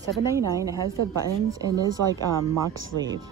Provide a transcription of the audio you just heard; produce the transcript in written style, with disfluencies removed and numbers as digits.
$7.99. It has the buttons and is like a mock sleeve.